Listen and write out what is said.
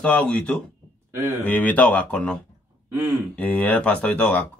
Wa gwitũ wĩtagwo Gakono. Pastor wĩtagwo.